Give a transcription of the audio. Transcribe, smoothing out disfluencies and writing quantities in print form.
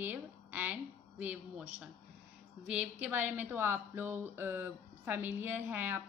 Wave and wave motion. Wave के बारे में तो आप लोग फेमिलियर हैं, आप।